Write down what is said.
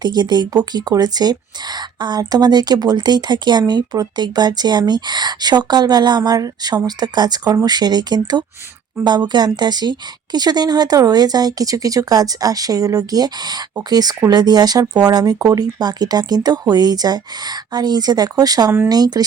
গিয়ে দেখবো কি করেছে। আর তোমাদেরকে বলতেই থাকি আমি প্রত্যেকবার যে আমি সকালবেলা আমার সমস্ত কাজকর্ম সেরে কিন্তু বাবুকে আনতে আসি। কিছুদিন হয়তো রয়ে যায় কিছু কিছু কাজ, আর সেগুলো গিয়ে ওকে স্কুলে দিয়ে আসার পর আমি করি, বাকিটা কিন্তু হয়েই যায়। আর এই যে দেখো সামনেই।